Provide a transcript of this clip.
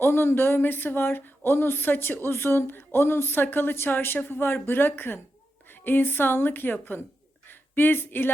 Onun dövmesi var, onun saçı uzun, onun sakalı çarşafı var. Bırakın. İnsanlık yapın. Biz